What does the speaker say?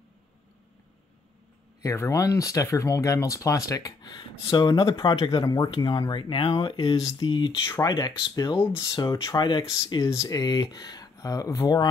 Hey everyone, Steph here from Old Guy Melts Plastic. So another project that I'm working on right now is the Tridex build. So Tridex is a Voron